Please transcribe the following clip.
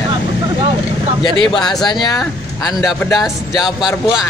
Jadi bahasanya Anda pedas, Japar puas.